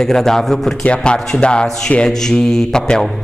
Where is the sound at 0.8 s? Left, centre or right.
Centre.